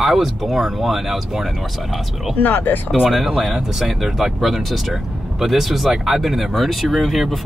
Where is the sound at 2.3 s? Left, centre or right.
Left.